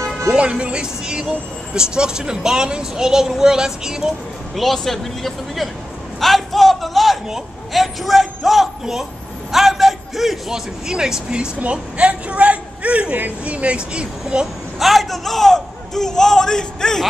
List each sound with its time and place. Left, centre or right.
0.3 s speech: centre
4.6 s a man's voice: centre
6.1 s a sound: centre
7.2 s a man's voice: centre
11.6 s a man's voice: right
14.8 s a man's voice: centre